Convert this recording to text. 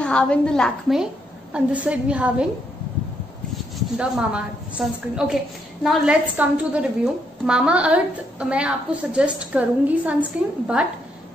Having the Lakme and this side we having the Mamaearth sunscreen. Okay, now let's come to the review. Mamaearth मैं आपको suggest करूंगी sunscreen, but